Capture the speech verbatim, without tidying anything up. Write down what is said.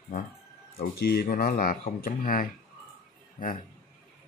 Đó. Độ chia của nó là không chấm hai. À.